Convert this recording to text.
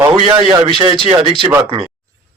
पाहूया या विषयाची अधिकची बातमी.